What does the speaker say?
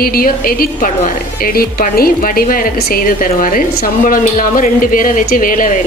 Video edit பண்ணுவார். Edit பண்ணி வடிவாக எனக்கு செய்து தருவார். சம்பளம் இல்லாமல் 2 பேரை வச்சு வேலை.